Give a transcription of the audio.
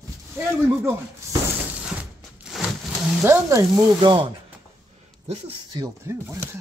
And we moved on. And then they moved on. This is sealed too. What is this?